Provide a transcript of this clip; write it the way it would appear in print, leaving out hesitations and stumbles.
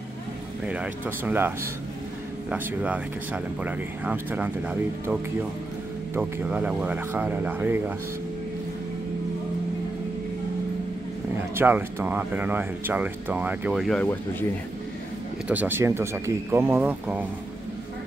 Mira, estas son las ciudades que salen por aquí. Ámsterdam, Tel Aviv, Tokio, Tokio, Dallas, Guadalajara, Las Vegas. Mira, Charleston, ah, pero no es el Charleston al que voy yo de West Virginia. Y estos asientos aquí cómodos con